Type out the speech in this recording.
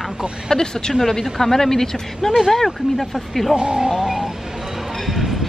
Adesso accendo la videocamera e mi dice: non è vero che mi dà fastidio. Oh.